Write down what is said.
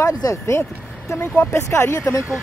Vários eventos, também com a pescaria, também que eu